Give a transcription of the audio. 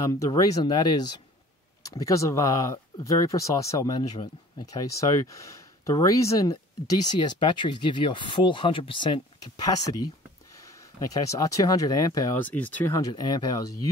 The reason that is because of very precise cell management. Okay, so the reason DCS batteries give you a full 100% capacity, okay, so our 200 amp hours is 200 amp hours.